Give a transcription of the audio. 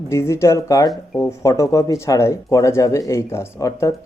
Digital card ও photocopy ছাড়াই করা যাবে এই কাজ। অর্থাৎ